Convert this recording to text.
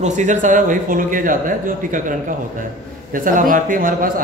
Procedure सारा वही follow किया जाता है जो टीकाकरण का होता है। जैसा लाभार्थी हमारे पास।